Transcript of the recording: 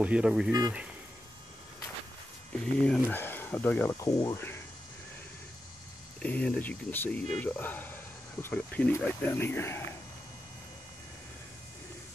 Hit over here, and I dug out a core, and as you can see, there's a looks like a penny right down here.